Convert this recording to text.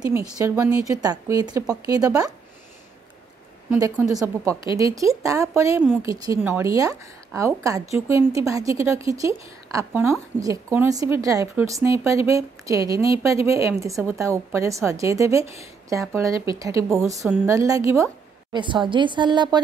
Mixture ବନେଇଛୁ, ତାକୁ ଏଥିରେ ପକାଇଦେବା। ମୁଁ ଦେଖନ୍ତୁ ସବୁ ପକାଇ ଦେଇଛି। ତାପରେ ମୁଁ କିଛି ନଡ଼ିଆ ଆଉ କାଜୁକୁ ଏମିତି ଭାଜିକି ରଖିଛି। ଆପଣ ଯେକୌଣସି ବି ଡ୍ରାଏ ଫ୍ରୁଟ୍ସ ନେଇପାରିବେ, ଚେରି ନେଇପାରିବେ। ଏମିତି ସବୁ ତା ଉପରେ ସଜେଇ ଦେବେ, ଯାହାଫଳରେ ପିଠାଟି ବହୁତ ସୁନ୍ଦର ଲାଗିବ। ଏବେ ସଜେଇ ସାରିଲା ପରେ।